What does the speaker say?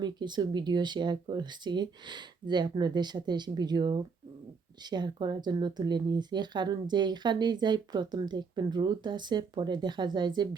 কিছু video share করছি যে আপনাদের সাথে ভিডিও শেয়ার করার জন্য তুলে নিয়েছি, কারণ যে এখানেই যাই প্রথম দেখবেন রোদ আছে, পরে দেখা যায় যে।